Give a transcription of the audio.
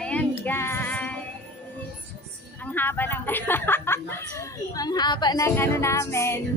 Ayan guys. Ang haba ng ano namin.